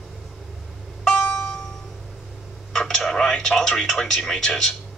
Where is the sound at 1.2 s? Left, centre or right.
Centre.